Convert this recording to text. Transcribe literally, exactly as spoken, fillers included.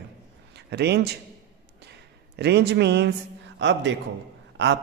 Range range means अब देखो आप।